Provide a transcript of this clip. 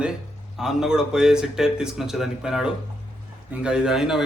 ఆ అన్న కూడా పోయేసి టేప్ తీసుకుని వచ్చేదానికి పోయినాడు. ఇంకా ఇది అయిన.